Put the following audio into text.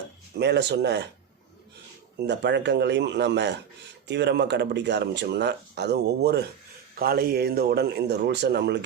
மேலே சொன்ன இந்த பழக்கங்களையும் நம்ம தீவிரமாக கடைப்பிடிக்க ஆரம்பித்தோம்னா, அதுவும் ஒவ்வொரு காலை எழுந்தவுடன் இந்த ரூல்ஸை நம்மளுக்கு.